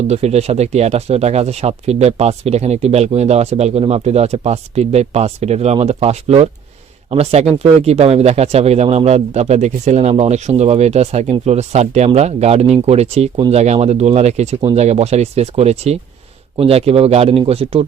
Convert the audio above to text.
14 ফিটের সাথে একটি অ্যাটাচ টাকা আছে 7 feet by 5 fit. এখানে একটি ব্যালকনি দেওয়া আছে, ব্যালকনির মাপটি দেওয়া আছে 5 feet by 5 fit. এটা হলো আমাদের ফার্স্ট ফ্লোর। আমরা সেকেন্ড ফ্লোরে কী পাবো আমি দেখাচ্ছি আপনাকে। যেমন আপনারা দেখেছিলেন আমরা অনেক সুন্দরভাবে এটা সেকেন্ড ফ্লোরের সাইডে আমরা গার্ডেনিং করেছি, কোন জায়গায় আমাদের দোলনা রেখেছি, কোন জায়গায় বসার স্পেস করেছি, কোন জায়গায় কীভাবে গার্ডেনিং করেছি।